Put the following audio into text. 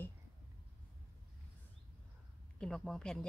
กินบักม่วงแผ่น